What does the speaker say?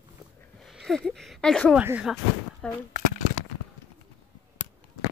Alt for.